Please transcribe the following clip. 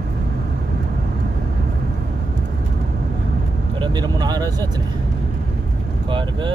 Twaram lmunɛarajat-nni. Karba.